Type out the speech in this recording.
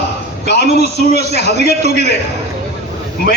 ಕಾನೂನು ಸುವ್ಯವಸ್ಥೆ ಹದಗೆಟ್ಟು ಹೋಗಿದೆ.